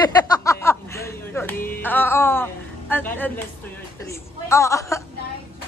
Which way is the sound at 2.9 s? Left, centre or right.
Centre.